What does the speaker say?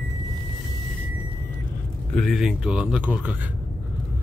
Gri renkli olan da korkak.